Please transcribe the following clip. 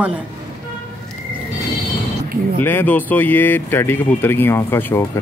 लें दोस्तों, ये टैडी कबूतर की आँख का शौक।